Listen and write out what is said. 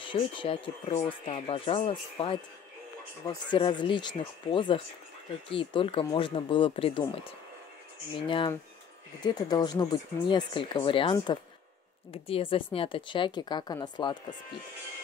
Еще Чаки просто обожала спать во всеразличных позах, какие только можно было придумать. У меня где-то должно быть несколько вариантов, где заснято Чаки, как она сладко спит.